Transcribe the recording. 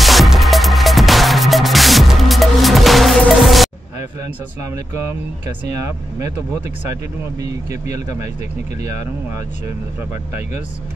Hi friends, अस्सलाम वालेकुम। कैसे हैं आप? मैं तो बहुत एक्साइटेड हूँ, अभी KPL का मैच देखने के लिए आ रहा हूँ आज मुजफ्फराबाद टाइगर्स।